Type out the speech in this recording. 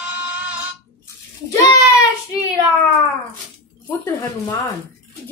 जय श्री राम। पुत्र हनुमान।